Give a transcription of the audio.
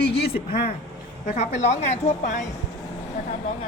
25 นะครับ เป็นล้องานทั่วไป นะครับล้องาน